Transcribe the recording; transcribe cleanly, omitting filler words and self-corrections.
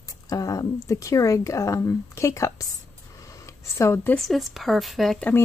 The Keurig K-Cups. So this is perfect. I mean,